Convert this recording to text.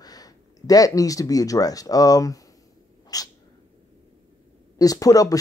That needs to be addressed. It's put up a